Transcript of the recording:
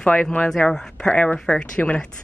5 miles per hour for 2 minutes.